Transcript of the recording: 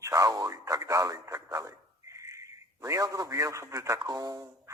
Ciało i tak dalej, i tak dalej. No i ja zrobiłem sobie taką